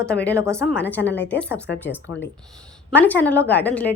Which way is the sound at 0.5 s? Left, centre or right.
Centre.